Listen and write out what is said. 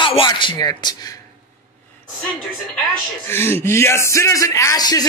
Watching it. Cinders and Ashes. Yes, Cinders and Ashes.